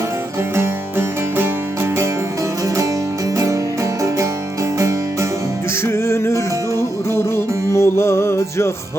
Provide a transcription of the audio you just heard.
Düşünür dururum olacak.